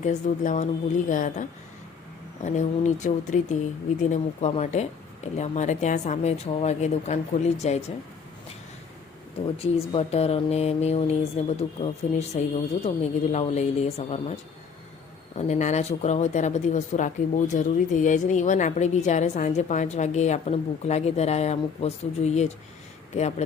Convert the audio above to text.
Gas દૂધ લાવવાનું ભૂલી ગયા હતા અને હું નીચે ઉતરી હતી વિધિને મૂકવા માટે. એટલે અમારે ત્યાં સામે 6 વાગે દુકાન ખુલી જ જાય છે. તો ચીઝ, બટર અને મેયોનીઝ ને બધું ફિનિશ થઈ ગયું હતું, તો મેં કીધું લાવો લઈ લઈએ સવારમાં જ. અને નાના છોકરા હોય ત્યારે આ બધી વસ્તુ રાખવી બહુ જરૂરી થઈ જાય છે. ને ઇવન આપણે બી જ્યારે સાંજે 5 વાગે આપણને ભૂખ લાગે ત્યારે આ અમુક વસ્તુ જોઈએ જ કે આપણે.